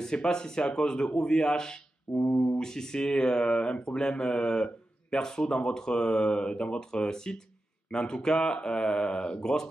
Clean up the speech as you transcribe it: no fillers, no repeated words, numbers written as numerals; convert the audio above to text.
Ne sais pas si c'est à cause de OVH ou si c'est un problème perso dans votre site. Mais en tout cas, grosse.